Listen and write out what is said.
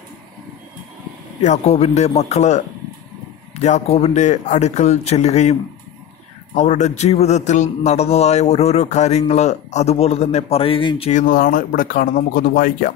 യാക്കോബിന്റെ മക്കള് യാക്കോബിന്റെ അടുക്കൽ ചെല്ലുകയും അവരുടെ ജീവിതത്തിൽ നടന്നതായ ഓരോരോ കാര്യങ്ങൾ അതുപോലെ തന്നെ പറയുകയും ചെയ്യുന്നതാണ് ഇവിടെ കാണുന്നത്. നമുക്കൊന്ന് വായിക്കാം.